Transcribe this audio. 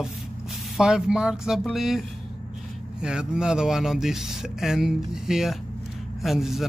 Five marks, I believe. Yeah, another one on this end here, and there's